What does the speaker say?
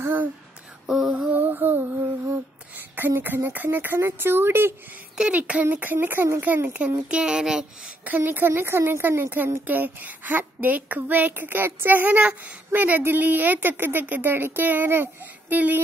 हाँ ओ हो। खन खन खन खन चूड़ी तेरी खन खन खन खन खन के रे, खन खन खन खन खन के। हाथ देख वेख के चेहरा मेरा दिल ये तक तक धड़के रे, दिल।